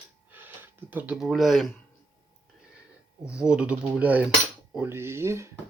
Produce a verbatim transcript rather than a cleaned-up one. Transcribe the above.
Тепер додаємо в воду, додаємо олії.